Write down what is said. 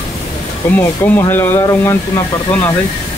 ¿Cómo se le va a dar un aumento a una persona así?